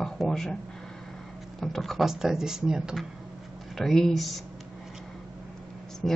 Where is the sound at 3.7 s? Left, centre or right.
Centre.